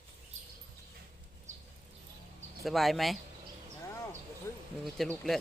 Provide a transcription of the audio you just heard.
สบายไหม ดูจะลุกแล้ว